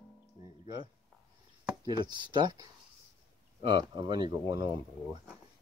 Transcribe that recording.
There you go. Get it stuck. Oh, I've only got one arm, by the way.